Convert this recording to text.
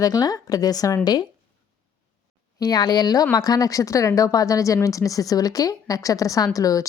ప్రదేశం అండి. ఈ ఆలయంలో మఖా నక్షత్ర రెండవ పాదంలో జన్మించిన శిశువులకి నక్షత్ర శాంతులు.